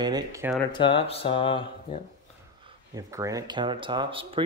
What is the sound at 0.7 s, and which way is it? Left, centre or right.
Speech, centre.